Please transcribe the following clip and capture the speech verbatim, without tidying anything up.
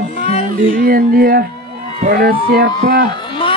Sendirian dia. Pada siapa?